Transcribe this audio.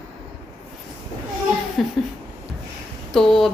तो।